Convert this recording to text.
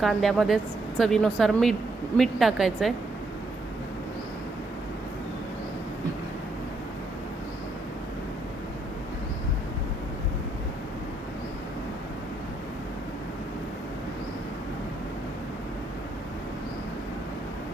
कांद्यामध्येच चवीनुसार मीठ टाकायचं आहे.